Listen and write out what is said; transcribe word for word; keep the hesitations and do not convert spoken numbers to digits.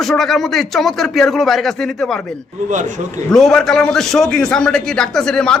টাকার মধ্যে এই চমৎকার পেয়ারগুলো বাইরের কাছ থেকে নিতে পারবেন। ব্লুবার শোকে। ব্লোবার কালার মধ্যে শোকিং, সামনেটা কি ডাক্তার?